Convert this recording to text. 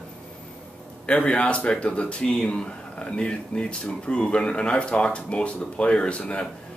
Every aspect of the team needs to improve, and I've talked to most of the players, and that.